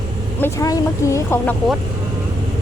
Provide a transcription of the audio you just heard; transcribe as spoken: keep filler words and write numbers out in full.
ไม่ใช่เมื่อกี้ของดาโคต